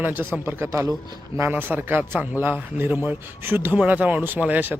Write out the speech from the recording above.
नानांच्या संपर्कात आलो. नानासारखा चांगला, निर्मळ, शुद्ध मनाचा माणूस मला या.